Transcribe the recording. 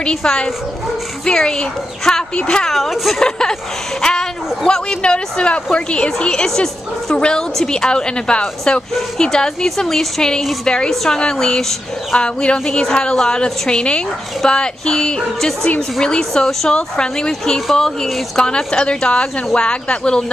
35 very happy pounds. And what we've noticed about Porky is he is just thrilled to be out and about. So he does need some leash training. He's very strong on leash. We don't think he's had a lot of training, but he just seems really social, friendly with people. He's gone up to other dogs and wagged that little